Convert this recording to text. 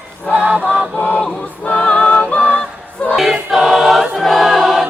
Слава Богу, слава, Христос.